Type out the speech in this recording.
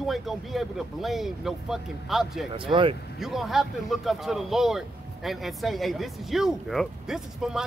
You ain't gonna be able to blame no fucking object, man. That's right. You're gonna have to look up to the Lord and say, hey, this is you. Yep. This is for my